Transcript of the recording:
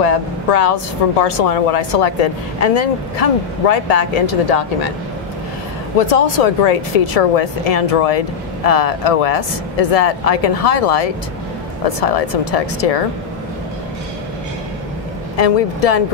Web, browse from Barcelona what I selected, and then come right back into the document. What's also a great feature with Android OS is that I can highlight, let's highlight some text here, and we've done